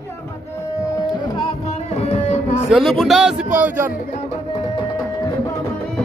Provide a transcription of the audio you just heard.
Sele bu Ndaw Sipaw Diane.